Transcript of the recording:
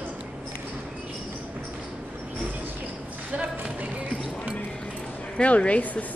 Real racist.